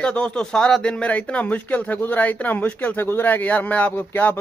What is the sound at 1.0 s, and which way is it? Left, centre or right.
Speech, centre.